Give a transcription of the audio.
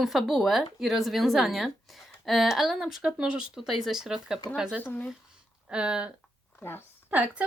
Fabułę i rozwiązanie, ale na przykład możesz tutaj ze środka pokazać. No, w sumie. Raz. Tak,